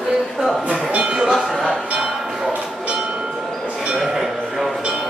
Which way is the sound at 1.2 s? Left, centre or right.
Centre.